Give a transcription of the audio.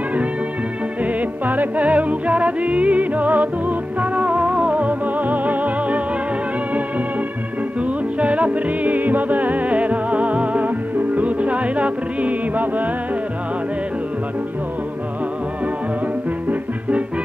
E pare che è un giardino tutta Roma. Tu c'hai la primavera, tu c'hai la primavera nella chioma.